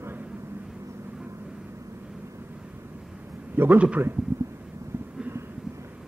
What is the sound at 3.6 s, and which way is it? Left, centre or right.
Speech, right.